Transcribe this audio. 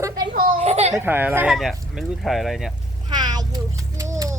เป็นผม ให้ถ่ายอะไรอะเนี่ย ไม่รู้ถ่ายอะไรเนี่ย ถ่ายอยู่ที่